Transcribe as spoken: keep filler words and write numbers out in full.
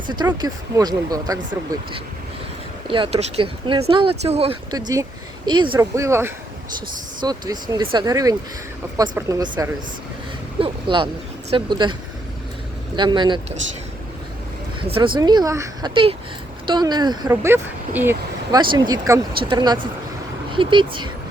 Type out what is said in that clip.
Років можна було так зробити. Я трошки не знала цього тоді і зробила шістсот вісімдесят гривень в паспортному сервісі. Ну, ладно, це буде для мене теж зрозуміло. А ти, хто не робив і вашим діткам чотирнадцять, йдіть.